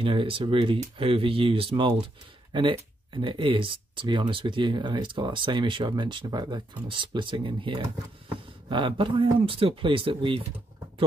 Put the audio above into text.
You know, it's a really overused mold, and it is, to be honest with you, and it's got that same issue I mentioned about the kind of splitting in here. But I am still pleased that we've got